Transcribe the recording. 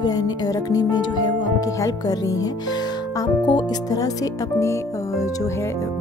रखने में जो है वो आपकी हेल्प कर रही हैं। आपको इस तरह से अपने जो है।